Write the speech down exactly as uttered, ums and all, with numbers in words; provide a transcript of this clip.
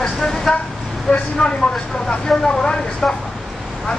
Estética es sinónimo de explotación laboral y estafa.